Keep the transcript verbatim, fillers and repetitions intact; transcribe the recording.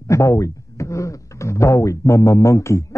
Bowie. Bowie. Mama monkey.